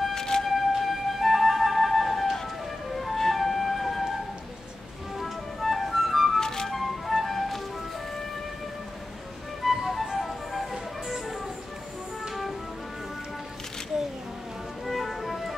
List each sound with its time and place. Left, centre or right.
0.1 s music: centre
0.5 s flute: centre
5.2 s music: centre
6.4 s music: centre
6.7 s music: centre
9.6 s music: centre
14.9 s music: centre